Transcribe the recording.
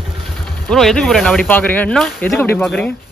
Bro எதுக்கு bro என்ன அப்படி பார்க்குறீங்க? என்ன எதுக்கு அப்படி பார்க்குறீங்க?